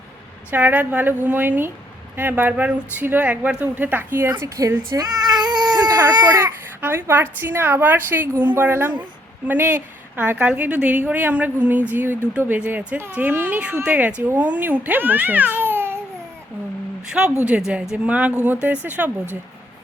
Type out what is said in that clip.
সারা রাত ভালো ঘুমোয়নি, হ্যাঁ বারবার উঠছিল, একবার তো উঠে তাকিয়ে আছে খেলছে, তারপরে আমি পারছি না, আবার সেই ঘুম পাড়ালাম। মানে কালকে একটু দেরি করেই আমরা ঘুমিয়েছি, ওই 2টো বেজে গেছে। যেমনি শুতে গেছি অমনি উঠে বসে আছে, সব বুঝে যায় যে মা ঘুমোতে এসে, সব বোঝে।